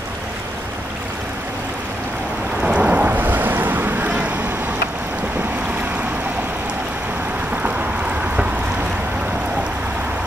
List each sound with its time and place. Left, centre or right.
2.6 s boat: right